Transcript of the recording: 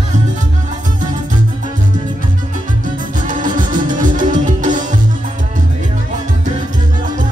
(no speech)